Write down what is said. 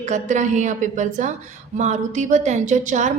71 आहे या पेपरचा. मारुती व त्यांच्या चार.